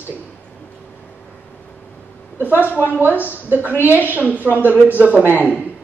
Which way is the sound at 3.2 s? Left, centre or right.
Right.